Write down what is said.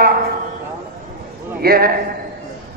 ये है।